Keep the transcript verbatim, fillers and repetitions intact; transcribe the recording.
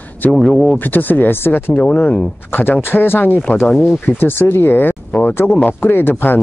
지금 요거 비트 쓰리 에스 같은 경우는 가장 최상위 버전인 비트 쓰리의 어, 조금 업그레이드판.